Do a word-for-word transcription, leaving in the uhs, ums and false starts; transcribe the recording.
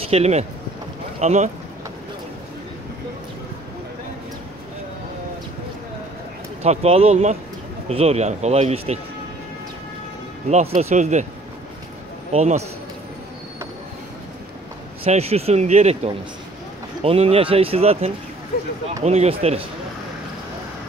Kelime. Ama takvalı olmak zor yani, kolay bir iş değil. Lafla sözle olmaz. Sen şusun diyerek de olmaz. Onun yaşayışı zaten onu gösterir.